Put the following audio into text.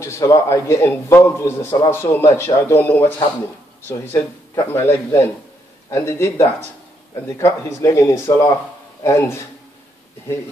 To Salah, I get involved with the Salah so much, I don't know what's happening. So he said, cut my leg then. And they did that. And they cut his leg in his Salah, and he